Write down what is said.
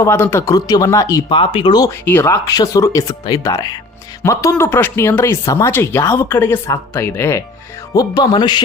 ವಾದಂಥ ಕೃತ್ಯವನ್ನ ಈ ಪಾಪಿಗಳು, ಈ ರಾಕ್ಷಸರು ಎಸಗ್ತಾ ಇದ್ದಾರೆ. ಮತ್ತೊಂದು ಪ್ರಶ್ನೆ ಅಂದ್ರೆ, ಈ ಸಮಾಜ ಯಾವ ಕಡೆಗೆ ಸಾಗ್ತಾ ಇದೆ? ಒಬ್ಬ ಮನುಷ್ಯ.